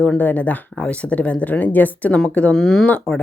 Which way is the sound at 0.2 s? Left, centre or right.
Left.